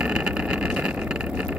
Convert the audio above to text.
(no speech)